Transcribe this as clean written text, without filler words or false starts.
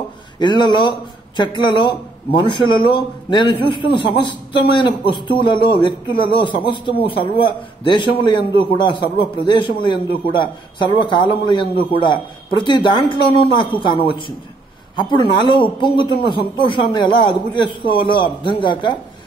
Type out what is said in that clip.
ఇళ్లలో, చెట్లలో, మనుషులలో, నేను చూస్తున్న సమస్తమైన వస్తువులలో, వ్యక్తులలో, సమస్తము సర్వ దేశముల యందు కూడా, సర్వ ప్రదేశముల యందు కూడా, సర్వకాలముల యందు కూడా, ప్రతి దాంట్లోనూ నాకు కానవచ్చింది. అప్పుడు నాలో ఉప్పొంగుతున్న సంతోషాన్ని ఎలా అదుపు చేసుకోవాలో అర్థం కాక